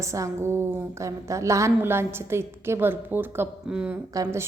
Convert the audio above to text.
सांगू, काय म्हणतात, लहान मुलांचे तर इतके भरपूर काय म्हणतात.